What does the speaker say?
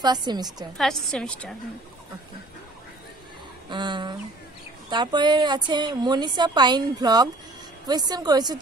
First semester. First semester. Okay. তারপরে আছে Manisha pine vlog, question করেছে।